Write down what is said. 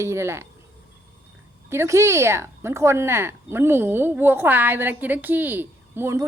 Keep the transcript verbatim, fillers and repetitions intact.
ย์นี่แหละ กินแล้วขี้อ่ะเหมือนคนน่ะเหมือนหมูวัวควายเวลากินแล้วขี้มูลพวก